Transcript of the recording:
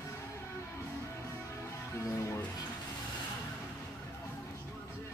See if that works.